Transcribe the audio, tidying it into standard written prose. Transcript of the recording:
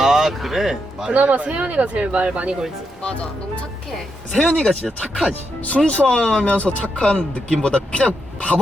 아, 그래? 그나마 세연이가 제일 말 많이 걸지. 맞아, 너무 착해. 세연이가 진짜 착하지. 순수하면서 착한 느낌보다 그냥 바보.